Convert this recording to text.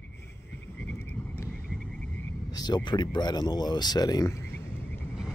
Still pretty bright on the lowest setting.